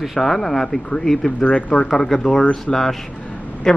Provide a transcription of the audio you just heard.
Si Sean, ang ating creative director, kargador slash.